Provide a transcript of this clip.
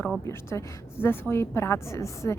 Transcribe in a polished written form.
Robisz, czy ze swojej pracy, z